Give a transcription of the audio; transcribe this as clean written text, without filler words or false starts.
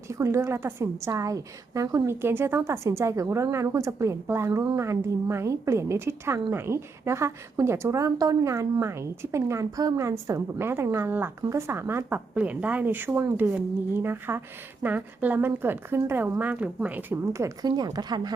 ที่คุณเลือกและตัดสินใจนะคุณมีเกณฑ์ที่จะต้องตัดสินใจเกี่ยวกับเรื่องงานว่าคุณจะเปลี่ยนแปลงเรื่องงานดีไหมเปลี่ยนในทิศทางไหนนะคะ คุณอยากจะเริ่มต้นงานใหม่ที่เป็นงานเพิ่มงานเสริมหรือแม้แต่งานหลักคุณก็สามารถปรับเปลี่ยนได้ในช่วงเดือนนี้นะคะนะและมันเกิดขึ้นเร็วมากหรือหมายถึงมันเกิดขึ้นอย่างกระทันหัน